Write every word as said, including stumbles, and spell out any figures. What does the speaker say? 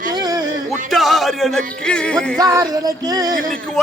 உற்றார் எனக்கு. உற்றார் எனக்கு. இன்னைக்கு.